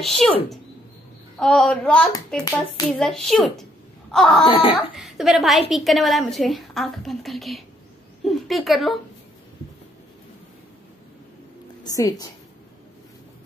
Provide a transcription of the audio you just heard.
Shoot. और rock paper scissor shoot. तो मेरा भाई पिक करने वाला है मुझे, आंख बंद करके पिक कर लो। स्विच।